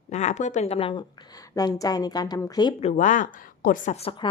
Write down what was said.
นะคะเพื่อเป็นกำลัง แรงใจในการทำคลิปหรือว่ากด Subscribe.